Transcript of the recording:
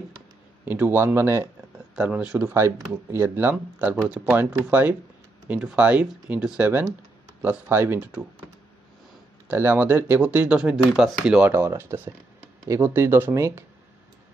Into 1 মানে তার মানে শুধু 5 ইয়ে দিলাম, তারপর হচ্ছে 0.25 into 5 into 7 plus 5 into 2। তাহলে আমাদের 31.25 কিলোওয়াট আওয়ার আসতেছে, 31 দশমিক।